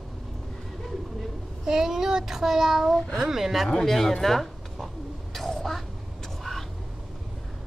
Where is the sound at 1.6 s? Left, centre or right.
Centre.